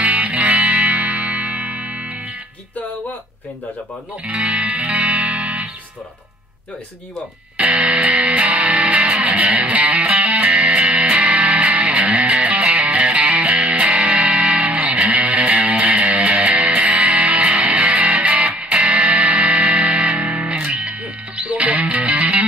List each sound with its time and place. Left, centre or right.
0.0 s music: right
4.2 s speech: right
4.7 s music: right
7.5 s music: right